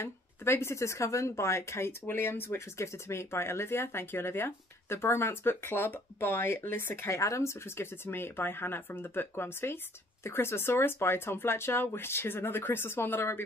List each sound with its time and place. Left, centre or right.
0.0 s a woman's voice: left
7.2 s a woman's voice: left